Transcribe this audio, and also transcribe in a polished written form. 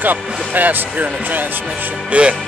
Up the passenger in the transmission. Yeah.